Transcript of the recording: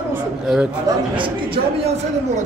Olsun. Evet. Lan düşün ki cami yansaydı ne olacak?